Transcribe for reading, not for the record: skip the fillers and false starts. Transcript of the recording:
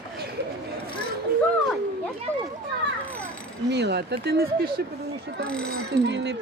Зой, я тут. Міла, та ти не спіши, тому що там тобі не.